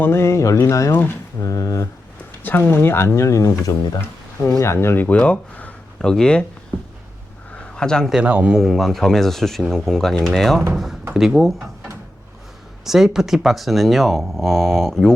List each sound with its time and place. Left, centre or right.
0.0 s speech: left
0.9 s speech: left
1.4 s speech: left
2.4 s speech: left
5.0 s speech: centre
6.0 s speech: centre
7.5 s a sound: centre
8.3 s a man's voice: right
8.5 s speech: centre
11.1 s speech: centre
12.8 s speech: centre